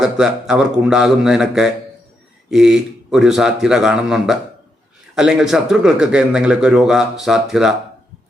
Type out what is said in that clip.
അവർക്കുണ്ടാകുന്നതിനൊക്കെ ഈ ഒരു സാധ്യത കാണുന്നുണ്ട്. അല്ലെങ്കിൽ ശത്രുക്കൾക്കൊക്കെ എന്തെങ്കിലുമൊക്കെ രോഗ സാധ്യത.